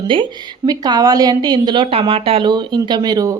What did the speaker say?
మీకు కావాలి అంటే ఇందులో టమాటాలు, ఇంకా మీరు